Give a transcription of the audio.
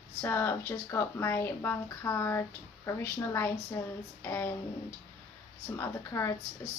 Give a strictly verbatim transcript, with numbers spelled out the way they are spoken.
So I've just got my bank card, professional license, and some other cards.